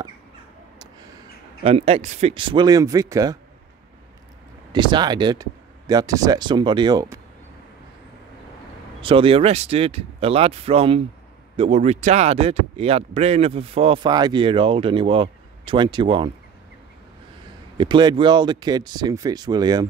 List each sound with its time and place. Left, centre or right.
1.6 s speech: right
4.7 s speech: centre
9.0 s speech: right
17.7 s speech: centre